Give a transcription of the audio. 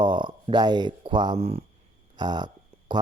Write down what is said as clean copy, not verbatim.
ได้ความ